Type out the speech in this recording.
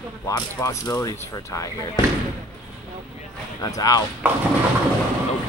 A lot of possibilities for a tie here. That's out. Oh.